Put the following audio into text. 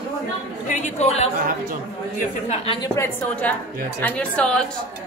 Here you go, love. I have it done. And your bread soda. Yeah, and your salt.